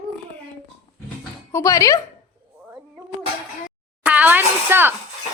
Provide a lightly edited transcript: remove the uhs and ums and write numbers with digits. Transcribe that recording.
હું ભર્યું? ખાવાનું છે.